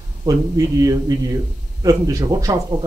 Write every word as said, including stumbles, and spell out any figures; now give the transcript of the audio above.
Und wie die, wie die öffentliche Wirtschaft